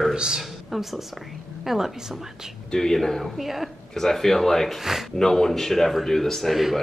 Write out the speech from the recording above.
I'm so sorry. I love you so much. Do you now? Yeah. Because I feel like no one should ever do this to anybody.